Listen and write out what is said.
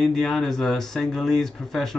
Ndione is a Senegalese professional